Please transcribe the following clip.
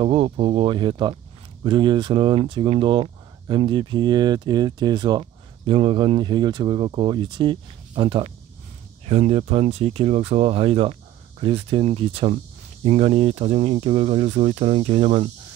보고했다. 의료계에서는 지금도 MDP에 대해서 명확한 해결책을 갖고 있지 않다. 현대판 지킬 박사와 하이드, 크리스틴 비참. 인간이 다중인격을 가질 수 있다는 개념은